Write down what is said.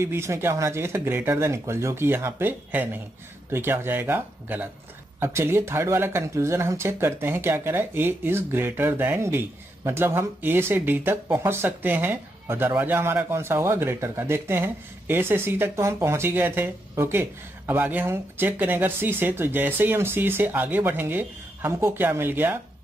बीच में क्या होना चाहिए था, greater than equal, जो कि यहाँ पे है नहीं, तो ये क्या हो जाएगा, गलत। अब चलिए थर्ड वाला कंक्लूजन हम चेक करते हैं, क्या कह रहा है, A is greater than D, मतलब हम ए से डी तक पहुंच सकते हैं और दरवाजा हमारा कौन सा हुआ, ग्रेटर का। देखते हैं ए से सी तक तो हम पहुंच ही गए थे, ओके। अब आगे हम चेक करें अगर सी से, तो जैसे ही हम सी से आगे बढ़ेंगे हमको क्या मिल गया,